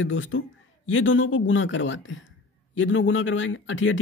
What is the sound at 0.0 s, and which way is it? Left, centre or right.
Speech, left.